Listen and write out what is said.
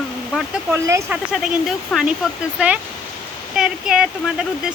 গর্ত করলেই সাথে সাথে কিন্তু পানি পড়তেছে। এদেরকে তোমাদের উদ্দেশ্যে।